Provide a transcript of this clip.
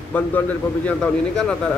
Bantuan dari provinsi yang tahun ini kan